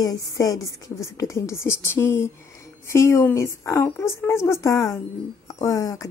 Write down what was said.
As séries que você pretende assistir, filmes, o que você mais gostar,